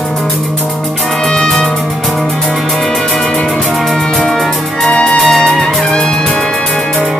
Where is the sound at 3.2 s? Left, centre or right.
Left.